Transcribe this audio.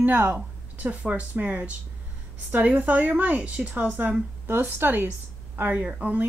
No to forced marriage. Study with all your might, she tells them. Those studies are your only